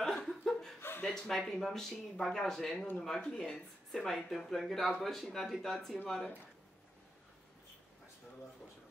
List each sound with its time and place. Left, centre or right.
0.0 s chuckle: centre
0.7 s chuckle: left
1.3 s speech: centre